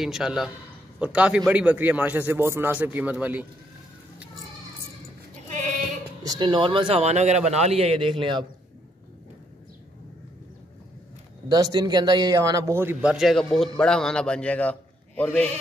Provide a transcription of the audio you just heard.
इंशाल्लाह। और काफ़ी बड़ी बकरी है माशाअल्लाह से, बहुत मुनासिब कीमत वाली। इसने नॉर्मल सा हवाना वगैरह बना लिया, ये देख लें आप। 10 दिन के अंदर ये हवाना बहुत ही बढ़ जाएगा, बहुत बड़ा हवाना बन जाएगा। और वे।